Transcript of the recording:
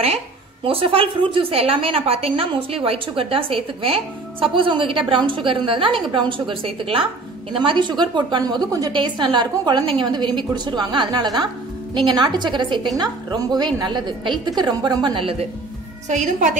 Most of all fruit juice எல்லாமே நான் பார்த்தீங்கன்னா mostly white sugar தான் சேர்த்துக்குவேன். சப்போஸ் உங்ககிட்ட ப்ரௌன் சுகர் இருந்ததுன்னா நீங்கள் ப்ரௌன் சுகர் சேர்த்துக்கலாம். இந்த மாதிரி சுகர் போட்டு பண்ணும்போது கொஞ்சம் டேஸ்ட் நல்லா இருக்கும், குழந்தைங்க வந்து விரும்பி குடிச்சிருவாங்க. அதனால தான் நீங்கள் நாட்டு சக்கரை சேர்த்தீங்கன்னா ரொம்பவே நல்லது, ஹெல்த்துக்கு ரொம்ப ரொம்ப நல்லது. ஸோ இதுவும் பார்த்தீங்கன்னா.